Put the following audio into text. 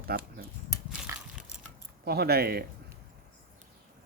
ตัดนะครับ พอเราได้